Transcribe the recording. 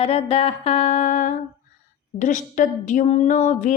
ధృష్టద్యుమ్నో.